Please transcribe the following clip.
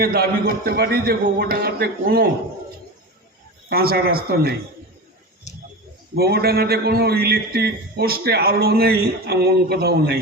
দাবি করতে পারি যে গোবরডাঙ্গাতে কোনো কাঁচা রাস্তা নেই, গোবরডাঙ্গাতে কোনো ইলেকট্রিক পোস্টে আলো নেই, এমন কোথাও নেই।